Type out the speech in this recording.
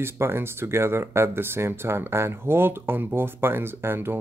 These buttons together at the same time and hold on both buttons and don't.